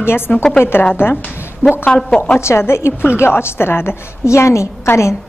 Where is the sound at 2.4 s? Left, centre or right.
Left.